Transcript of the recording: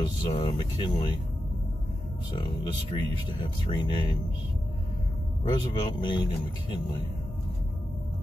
Was McKinley. So this street used to have three names: Roosevelt, Main, and McKinley.